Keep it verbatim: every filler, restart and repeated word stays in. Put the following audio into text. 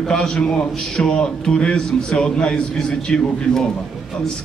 Кажемо, що туризм – це одна із візитівок Львова. Але